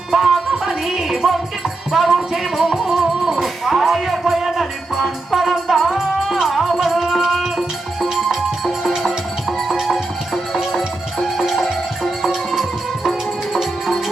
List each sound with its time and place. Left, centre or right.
0.1 s music: centre
8.8 s music: centre
9.8 s music: centre